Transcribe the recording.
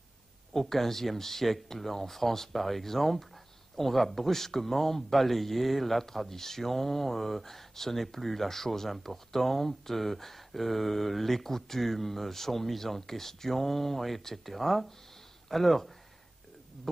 Au XVe siècle, en France par exemple, on va brusquement balayer la tradition, ce n'est plus la chose importante, les coutumes sont mises en question, etc. Alors,